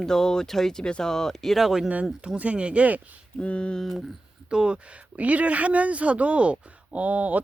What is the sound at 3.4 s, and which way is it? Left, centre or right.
Speech, left.